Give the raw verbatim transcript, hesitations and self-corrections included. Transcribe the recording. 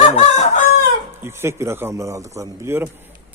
Ama yüksek bir rakamlar aldıklarını biliyorum.